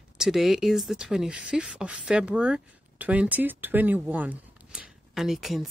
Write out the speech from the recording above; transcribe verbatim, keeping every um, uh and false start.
Today is the twenty-fifth of February twenty twenty-one, and you can